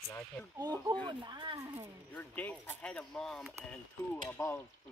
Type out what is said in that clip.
Oh, nice. You're gate ahead of Mom and two above.